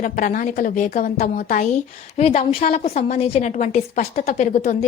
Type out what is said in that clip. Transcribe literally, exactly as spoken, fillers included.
ప్రణాళికలు వేగవంతమవుతాయి. వివిధ అంశాలకు సంబంధించినటువంటి స్పష్టత పెరుగుతుంది.